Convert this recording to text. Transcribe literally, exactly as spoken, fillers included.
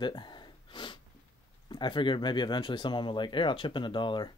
It. I figured maybe eventually someone would like, here, I'll chip in a dollar.